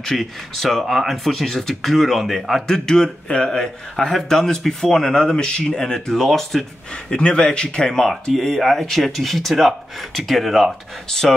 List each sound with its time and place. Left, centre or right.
0.0 s a man's voice: centre
7.1 s a man's voice: centre